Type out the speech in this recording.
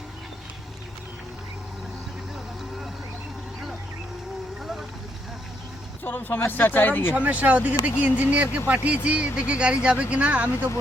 চরম সমস্যা চারিদিকে। সমস্যা, ওদিকে দেখি ইঞ্জিনিয়ারকে পাঠিয়েছি, দেখি গাড়ি যাবে কিনা। আমি তো।